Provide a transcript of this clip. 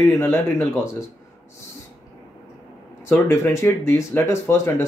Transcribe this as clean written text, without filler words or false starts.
Renal and renal causes. So to differentiate these, let us first understand.